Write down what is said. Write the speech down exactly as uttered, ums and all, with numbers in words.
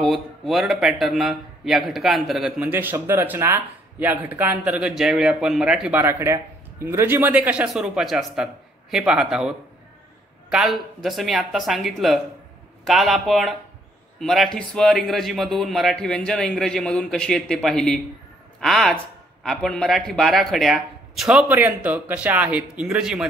आहोत word pattern या घटकांतर्गत, म्हणजे शब्दरचना या घटकांतर्गत ज्यावेळी आपण मराठी बाराखड्या इंग्रजीमध्ये कशा स्वरूपाच्या असतात हे पाहत आहोत. काल जसं मी आत्ता सांगितलं, काल आपण मराठी स्वर इंग्रजीमधून, मराठी व्यंजन इंग्रजीमधून कशी आहेत ते पाहिली. आज आपण मराठी बाराखड्या छ पर्यंत कशा आहेत इंग्रजीमध्ये.